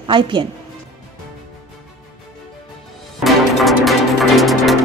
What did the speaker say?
IPN।